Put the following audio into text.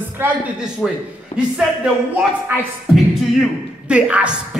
Described it this way. He said, "The words I speak to you, they are spirit."